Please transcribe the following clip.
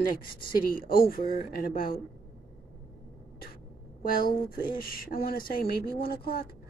Next city over at about 12-ish, I want to say, maybe 1 o'clock.